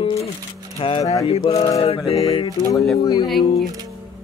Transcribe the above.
Happy birthday to you.